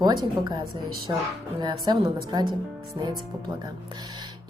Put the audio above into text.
Потім показує, що все воно насправді пізнається по плодам.